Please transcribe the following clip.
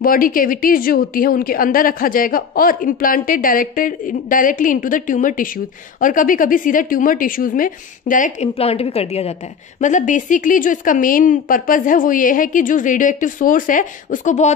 Body cavities जो होती है उनके अंदर रखा जाएगा और implanted directly into the tumour tissues, और कभी कभी सीधा ट्यूमर टिश्यूज में डायरेक्ट इम्प्लांट भी कर दिया जाता है। मतलब बेसिकली जो इसका मेन पर्पज है वो ये है कि जो radio active source है उसको बहुत